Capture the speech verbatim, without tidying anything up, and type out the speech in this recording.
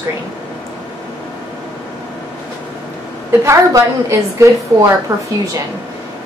Screen. The power button is good for perfusion.